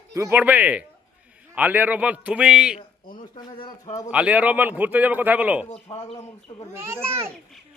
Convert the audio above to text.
তুমি পড়বে? আলিয়া রহমান, তুমি অনুষ্ঠানে যারা ছড়া আলিয়া রহমান ঘুরতে যাবে কোথায় বলো? ছড়াগুলো মুখস্থ করবে, ঠিক আছে?